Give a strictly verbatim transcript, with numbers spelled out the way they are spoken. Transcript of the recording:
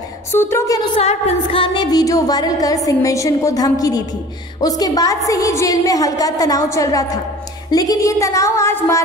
सूत्रों के अनुसार प्रिंस खान ने वीडियो वायरल कर सिंह मेंशन को धमकी दी थी। उसके बाद से ही जेल में हल्का तनाव चल रहा था, लेकिन ये तनाव आज।